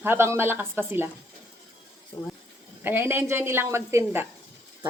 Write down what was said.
Habang malakas pa sila. So, kaya ina-enjoy nilang magtinda.